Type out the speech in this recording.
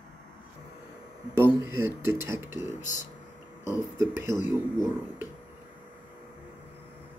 Bonehead Detectives of the Paleo World.